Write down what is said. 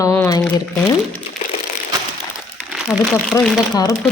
வாங்கியிருக்கேன். அதுக்கப்புறம் இந்த கருப்பு.